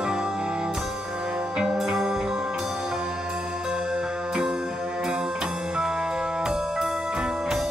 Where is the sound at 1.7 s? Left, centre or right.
Centre.